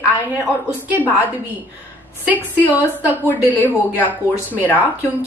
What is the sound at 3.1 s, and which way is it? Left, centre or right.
A woman's voice, left.